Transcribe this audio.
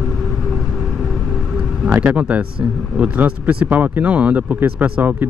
Aí o que acontece? O trânsito principal aqui não anda, porque esse pessoal aqui